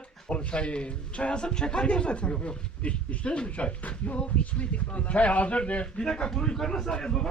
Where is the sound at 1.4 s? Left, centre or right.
Left.